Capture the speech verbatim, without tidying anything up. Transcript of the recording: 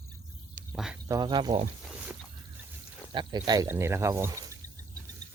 ไปต่อครับผม จักใกล้ๆกันนี่แหละครับผม